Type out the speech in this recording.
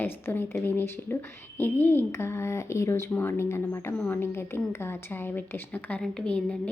రైస్తోనైతే తినేసిళ్ళు. ఇది ఇంకా ఈరోజు మార్నింగ్ అన్నమాట. మార్నింగ్ అయితే ఇంకా చాయ్ పెట్టేసిన, కరెంటు పోయిందండి.